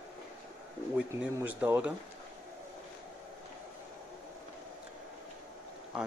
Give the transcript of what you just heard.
واتنين مزدوجة.